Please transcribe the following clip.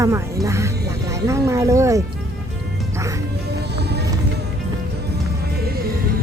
ใหม่นะคะหลากหลายมากมายเลย